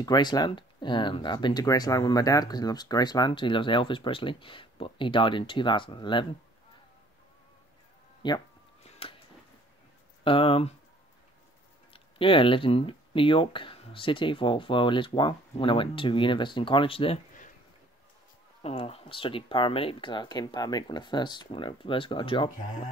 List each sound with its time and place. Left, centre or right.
0.0 s speech: centre
8.2 s speech: centre
8.8 s a sound: left
10.2 s speech: left
11.9 s speech: centre
18.6 s speech: left